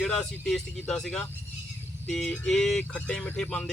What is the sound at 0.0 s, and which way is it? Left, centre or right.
Speech, centre.